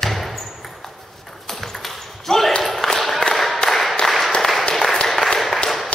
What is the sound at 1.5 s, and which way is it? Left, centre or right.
Ping, centre.